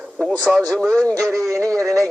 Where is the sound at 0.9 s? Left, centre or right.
Centre.